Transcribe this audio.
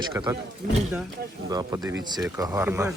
Так? Ну да. Да, подивіться, яка гарна.